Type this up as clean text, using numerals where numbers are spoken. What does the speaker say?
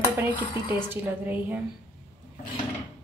मटर पनीर कितनी टेस्टी लग रही है।